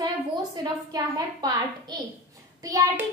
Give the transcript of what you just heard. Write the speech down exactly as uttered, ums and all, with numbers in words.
है वो सिर्फ क्या है, part A. P R T.